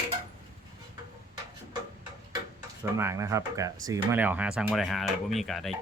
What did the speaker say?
ส่วนมากนะครับก็ซื้อมาแล้วหาสั่งบ่ได้หาอะไรบ่มีก็ได้